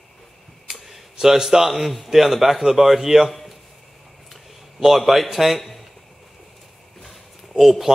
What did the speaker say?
So starting down the back of the boat here, live bait tank, all